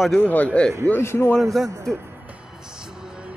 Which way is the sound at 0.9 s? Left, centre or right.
Left.